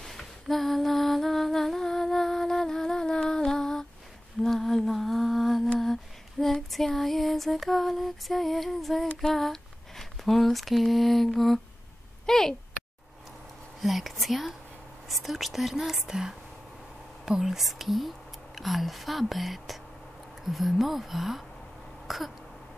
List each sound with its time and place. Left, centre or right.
0.0 s humming: centre
6.4 s lullaby: centre
9.2 s speech: centre
13.7 s speech: centre
22.0 s throat clearing: centre